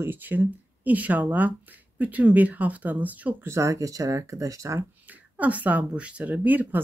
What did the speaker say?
İçin inşallah bütün bir haftanız çok güzel geçer arkadaşlar. Aslan burçları bir